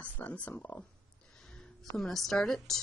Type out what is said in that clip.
Than symbol. So I'm going to start at